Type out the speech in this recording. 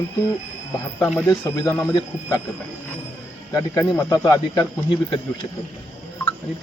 परंतु भारतामध्ये संविधानामध्ये खूप ताकद आहे. त्या ठिकाणी मताचा अधिकार कोणी विकत घेऊ शकत नाही आणि.